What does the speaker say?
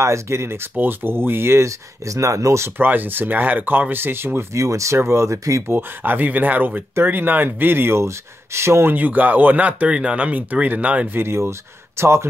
Is getting exposed for who he is is not no surprising to me. I had a conversation with you and several other people. I've even had over 39 videos showing you guys, or not 39, I mean 3 to 9 videos talking.